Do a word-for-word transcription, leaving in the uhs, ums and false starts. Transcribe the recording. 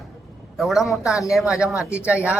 एवढा मोठा अन्याय माझ्या मातीच्या ह्या.